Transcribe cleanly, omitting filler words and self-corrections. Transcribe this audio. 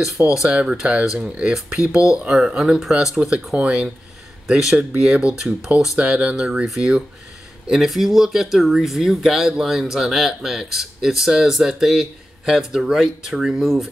It's false advertising. If people are unimpressed with a coin, they should be able to post that on their review. And if you look at the review guidelines on APMEX, it says that they have the right to remove